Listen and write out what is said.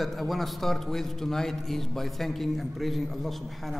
That I want to start with tonight is by thanking and praising Allah subhanahu.